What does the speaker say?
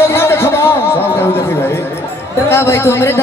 ना देखबा। सब केहू देखी भाई। का भाई तू हमरे।